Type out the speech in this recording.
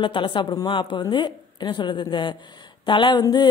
தலை சாப்பிடுமா. அப்போ வந்து என்ன சொல்கிறது, இந்த தலை வந்து.